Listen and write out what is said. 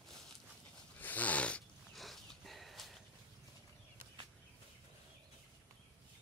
(no speech)